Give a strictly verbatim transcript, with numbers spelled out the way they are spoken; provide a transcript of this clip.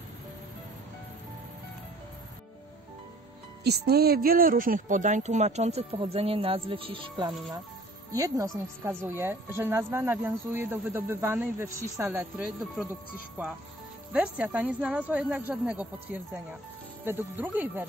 Istnieje wiele różnych podań tłumaczących pochodzenie nazwy wsi Szklanna. Jedno z nich wskazuje, że nazwa nawiązuje do wydobywanej we wsi saletry do produkcji szkła. Wersja ta nie znalazła jednak żadnego potwierdzenia. Według drugiej wersji